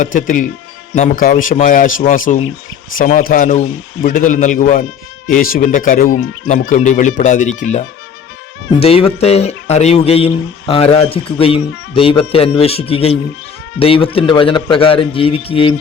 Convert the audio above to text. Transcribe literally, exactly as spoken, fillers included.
മധ്യത്തിൽ നമുക്കാവശ്യമായ ആശ്വാസവും സമാധാനവും വിടുതൽ നൽകുവാൻ യേശുവിന്റെ കരവും നമുക്ക് വേണ്ടി വെളിപ്പെടാതിരിക്കില്ല. ദൈവത്തെ അറിയുകയും ആരാധിക്കുകയും ദൈവത്തെ അന്വേഷിക്കുകയും ദൈവത്തിന്റെ വചനപ്രകാരം ജീവിക്കുകയും.